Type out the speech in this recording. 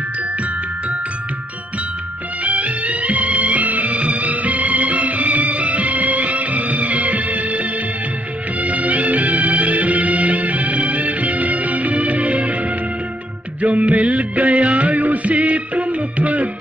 जो मिल गया उसी को मुकद्दर।